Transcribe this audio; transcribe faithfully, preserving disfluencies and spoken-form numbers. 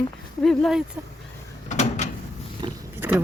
Виявляється. Відкриваю.